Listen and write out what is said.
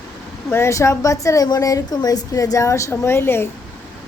মানে সব বাচ্চারাই মনে হয় এরকম স্কুলে যাওয়ার সময় এলে।